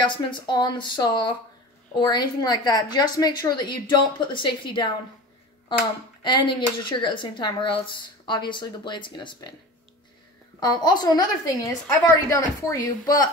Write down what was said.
Adjustments on the saw or anything like that. Just make sure that you don't put the safety down and engage the trigger at the same time, or else obviously the blade's gonna spin. Also, another thing is, I've already done it for you, but